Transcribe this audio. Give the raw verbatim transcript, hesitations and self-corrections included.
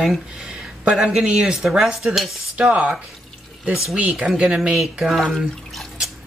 But I'm gonna use the rest of this stock this week. I'm gonna make um,